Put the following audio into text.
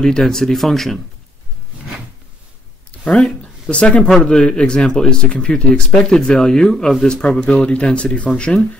Density function. All right, the second part of the example is to compute the expected value of this probability density function.